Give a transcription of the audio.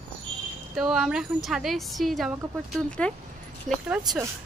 তো আমরা এখন ছাদে এসেছি জামা কাপড় তুলতে, দেখতে পাচ্ছ?